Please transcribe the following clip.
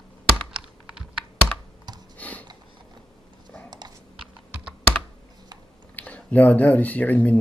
La darisi ilmin.